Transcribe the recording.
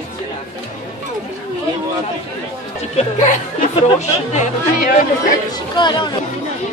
Frosch.